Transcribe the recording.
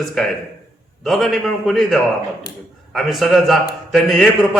काय नाही. दोघांनी मिळून कोणी द्यावा आम्हाला तिकीट. आम्ही सगळं जा, त्यांनी एक रुपया.